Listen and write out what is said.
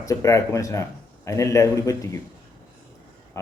പച്ചപ്രാക്ക് മനുഷ്യനാണ്. അതിനെല്ലാവരും കൂടി പറ്റിക്കും.